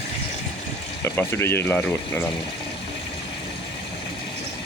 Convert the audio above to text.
Lepas tu dia jadi larut dalam ni.